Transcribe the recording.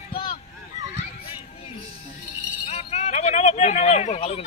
নামো নামো।